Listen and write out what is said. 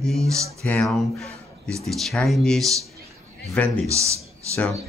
Chinese town, is the Chinese Venice. So.